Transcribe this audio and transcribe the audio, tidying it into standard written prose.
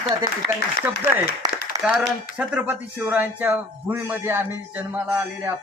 त्या ठिकाणी शब्द आहे, कारण छत्रपती शिवरायांच्या भूमीमध्ये आम्ही जन्माला आलेले.